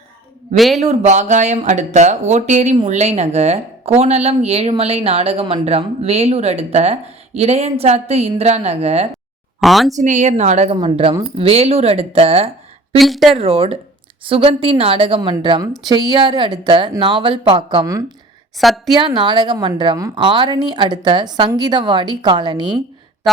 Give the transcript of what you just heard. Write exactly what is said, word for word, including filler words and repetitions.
வேலூர் பாகாயம் அடுத்த ஓட்டேரி முல்லை நகர், கோணலம் ஏழுமலை நாடக மன்றம், வேலூர் அடுத்த இடையஞ்சாத்து இந்திரா நகர், ஆஞ்சநேயர் நாடக மன்றம், வேலூர் அடுத்த பில்டர் ரோடு, சுகந்தி நாடக மன்றம், செய்யாறு அடுத்த நாவல்பாக்கம், சத்யா நாடக மன்றம், ஆரணி அடுத்த சங்கீதவாடி காலனி.